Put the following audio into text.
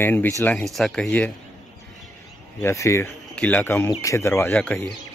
Main बिचला हिस्सा कहिए या फिर किला का मुख्य दरवाज़ा कहिए।